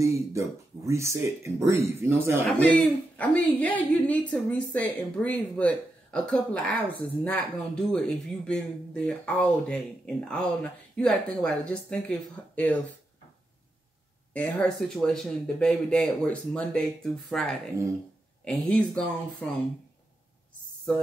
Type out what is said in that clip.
Need to reset and breathe. You know what I'm saying? Like, I mean, yeah, you need to reset and breathe, but a couple of hours is not gonna do it if you've been there all day and all night. You gotta think about it. Just think if in her situation, the baby dad works Monday through Friday, and he's gone from